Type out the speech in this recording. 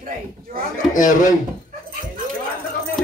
Rey. El rey.